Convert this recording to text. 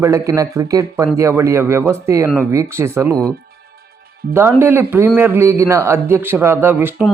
ಬೆಳಕಿನ ಕ್ರಿಕೆಟ್ ಪಂದ್ಯಾವಳಿಯ ವ್ಯವಸ್ಥೆಯನ್ನು ವೀಕ್ಷಿಸಲು ದಾಂಡೇಲಿ ಪ್ರೀಮಿಯರ್ ಲೀಗಿನ ಅಧ್ಯಕ್ಷರಾದ ವಿಷ್ಣು.